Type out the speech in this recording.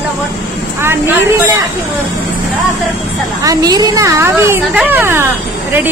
ಆ ನೀರಿನ ಆವಿಯಿಂದ ರೆಡಿ.